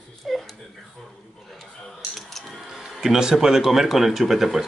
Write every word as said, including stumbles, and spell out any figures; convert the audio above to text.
Que no se puede comer con el chupete puesto.